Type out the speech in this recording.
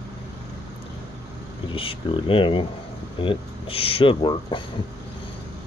You just screw it in, and it should work.